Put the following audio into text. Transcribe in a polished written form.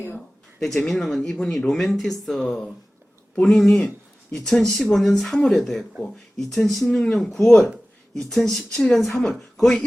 근데 재밌는 건 이분이 로맨티스트 본인이 2015년 3월에도 했고 2016년 9월, 2017년 3월 거의.